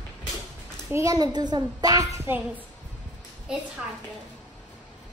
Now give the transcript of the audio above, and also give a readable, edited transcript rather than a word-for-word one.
We're gonna do some back things. It's hard though.